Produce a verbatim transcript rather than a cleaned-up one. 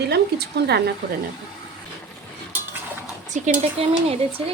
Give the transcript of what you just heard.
দিলাম, কিছুক্ষণ রান্না করে নেব। চিকেনটাকে আমি নেড়ে চেড়ে।